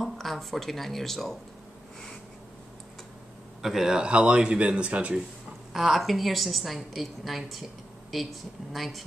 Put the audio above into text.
I'm 49 years old. Okay, how long have you been in this country? I've been here since 19.